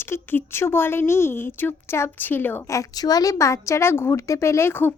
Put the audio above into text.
কিচ্ছু বলেনি, চুপচাপ ছিল। অ্যাকচুয়ালি বাচ্চারা ঘুরতে পেলেই খুব।